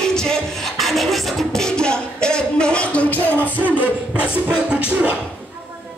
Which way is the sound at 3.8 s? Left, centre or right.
Right.